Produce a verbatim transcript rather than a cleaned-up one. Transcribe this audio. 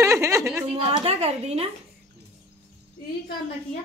तुम आधा कर दी ना। ये करना किया।